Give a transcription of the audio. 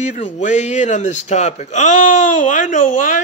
Even weigh in on this topic? Oh, I know why.